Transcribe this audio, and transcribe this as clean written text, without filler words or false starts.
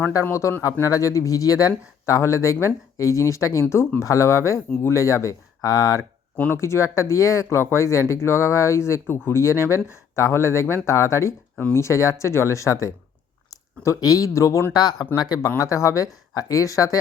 ঘন্টার মতন আপনারা যদি ভিজিয়ে দেন তাহলে দেখবেন এই জিনিসটা কিন্তু ভালোভাবে গুলে যাবে। আর কোনো কিছু একটা দিয়ে ক্লকওয়াইজ অ্যান্টিক্লকওয়াইজ একটু ঘুরিয়ে নেবেন, তাহলে দেখবেন তাড়াতাড়ি মিশে যাচ্ছে জলের সাথে। তো এই দ্রবণটা আপনাকে বানাতে হবে। আর এর সাথে।